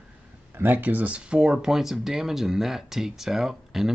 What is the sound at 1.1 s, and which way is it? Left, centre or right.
Speech, centre.